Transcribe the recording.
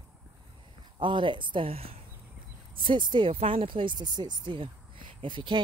All that stuff. Sit still. Find a place to sit still. If you can't.